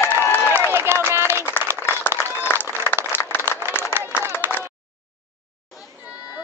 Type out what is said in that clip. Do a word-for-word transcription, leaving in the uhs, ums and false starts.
There you go, Maddie.